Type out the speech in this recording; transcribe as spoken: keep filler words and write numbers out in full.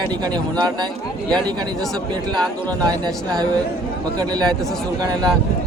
या ठिकाणी होणार नाही. या ठिकाणी जसं पेठला आंदोलन आहे, नॅशनल हायवे पकडलेले आहे, तसं सुरगाण्याला.